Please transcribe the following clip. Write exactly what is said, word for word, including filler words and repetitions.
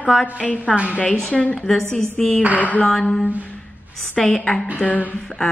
Got a foundation. This is the Revlon Stay Active.